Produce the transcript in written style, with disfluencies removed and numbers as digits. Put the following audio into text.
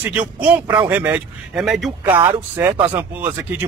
Conseguiu comprar um remédio, remédio caro, certo? As ampolas aqui de